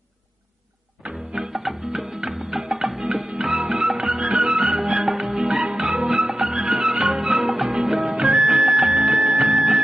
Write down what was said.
(no speech)